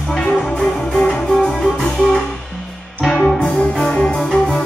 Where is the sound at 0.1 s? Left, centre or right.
Centre.